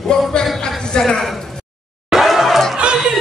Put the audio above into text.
Wax ferme artisanale.